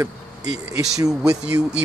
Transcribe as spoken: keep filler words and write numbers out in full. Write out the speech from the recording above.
Issue with you.